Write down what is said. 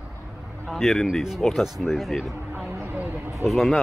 Yerindeyiz, ortasındayız diyelim. Aynen öyle. O zaman ne